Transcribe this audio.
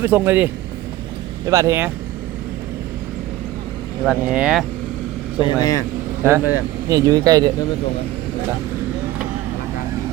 ไปส่งเลยดิ ไปบาดแห ไปบาดแห ส่งเลย ไปยังไงอะเดินไปเนี่ย เนี่ยอยู่ใกล้ๆเนี่ย เดินไปส่งอะ